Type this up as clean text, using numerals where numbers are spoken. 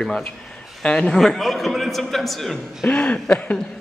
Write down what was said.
Much. And we're Mo coming in sometime soon.